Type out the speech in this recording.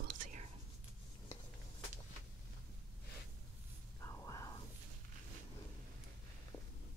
Here. Oh wow.